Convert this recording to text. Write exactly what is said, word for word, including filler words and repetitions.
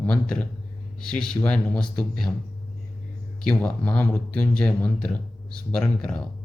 मंत्र श्री शिवाय नमस्तुभ्यम किंवा महामृत्युंजय मंत्र स्मरण करावा.